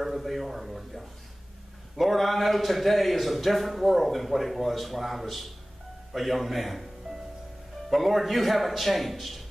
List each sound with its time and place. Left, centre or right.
0.0 s speech: centre
2.1 s a man's voice: centre
7.9 s a man's voice: centre